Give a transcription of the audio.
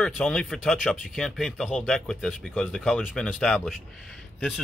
It's only for touch-ups. You can't paint the whole deck with this because the color's been established. This